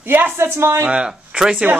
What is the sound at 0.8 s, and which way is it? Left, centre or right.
Speech, right.